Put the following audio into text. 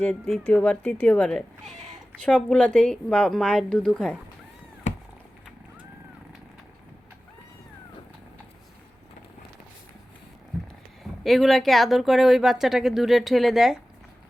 যে দ্বিতীয়বার তৃতীয়বারে সবগুলাতেই বা মায়ের দুধ খায়। এগুলাকে আদর করে ওই বাচ্চাটাকে দূরে ঠেলে দেয়।